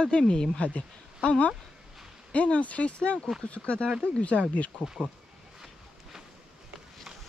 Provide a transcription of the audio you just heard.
Demeyeyim hadi. Ama en az fesleğen kokusu kadar da güzel bir koku.